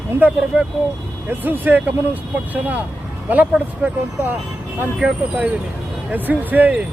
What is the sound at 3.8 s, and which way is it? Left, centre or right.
Speech, right.